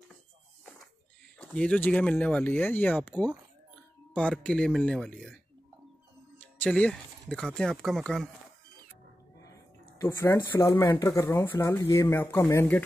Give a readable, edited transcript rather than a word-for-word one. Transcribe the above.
ये जो जगह मिलने वाली है ये आपको पार्क के लिए मिलने वाली है। चलिए दिखाते हैं आपका मकान। तो फ्रेंड्स फ़िलहाल मैं एंटर कर रहा हूँ। फ़िलहाल ये मैं आपका मेन गेट।